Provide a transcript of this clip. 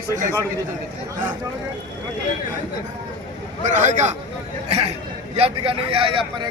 बरं आहे का या ठिकाणी या व्यापाऱ्या?